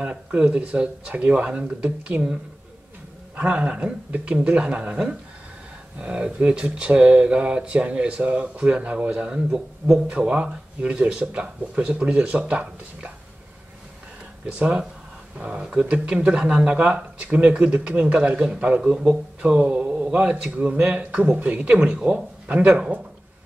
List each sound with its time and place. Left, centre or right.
0.1 s speech: centre
3.3 s speech: right
10.0 s speech: right
15.3 s speech: right